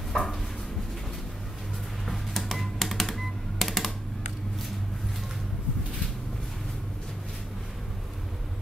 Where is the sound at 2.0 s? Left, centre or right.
Centre.